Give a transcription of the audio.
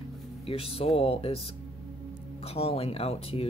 Your soul is calling out to you.